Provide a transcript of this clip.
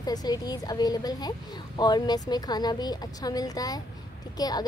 Facilities available हैं और mess में खाना भी अच्छा मिलता है, ठीक है। अगर।